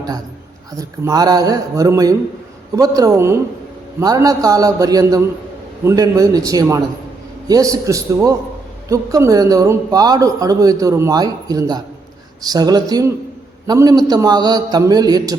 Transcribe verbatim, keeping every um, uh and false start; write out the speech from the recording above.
அதற்கு மாறாக வறுமையும் உபத்திரவமும் மரண கால பரியந்தம் உண்டென்பது நிச்சயமானது. இயேசு கிறிஸ்துவோ துக்கம் நிறைந்தவரும் பாடு அனுபவித்தவருமாய் இருந்தார். சகலத்தையும் நம் நிமித்தமாக தம்மேல் ஏற்று.